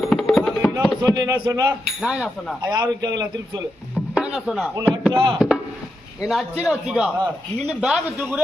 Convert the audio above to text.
அங்க என்ன சொல்லு, என்ன சொன்னா? நான் என்ன சொன்னா? யாரும் கேட்கல, திருப்பி சொல்லு. நான் என்ன சொன்னா? உன்னை அடிச்சா? என்ன அச்சுன்னு வச்சுக்கோ, இங்கிருந்து பேக் தூக்குற.